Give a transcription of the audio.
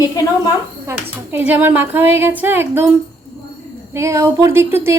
মেখে নাও মাম। আচ্ছা, এই যে আমার মাখা হয়ে গেছে একদম। ওপর দিক একটু তেল।